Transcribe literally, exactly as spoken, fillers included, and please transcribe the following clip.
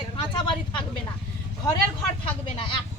কাঁচা বাড়ি থাকবে না, ঘরের ঘর থাকবে না। এক।